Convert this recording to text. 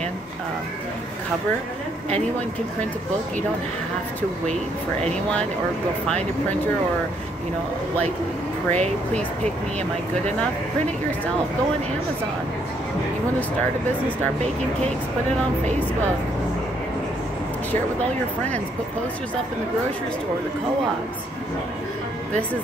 Cover. Anyone can print a book. You don't have to wait for anyone or go find a printer or, you know, like pray, please pick me, am I good enough? Print it yourself. Go on Amazon. You want to start a business, start baking cakes, put it on Facebook. Share it with all your friends. Put posters up in the grocery store, the co-ops. This is